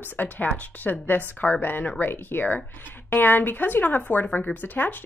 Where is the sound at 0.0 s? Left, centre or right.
Left.